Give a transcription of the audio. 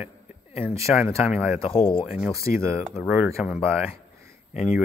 And shine the timing light at the hole, and you'll see the rotor coming by, and you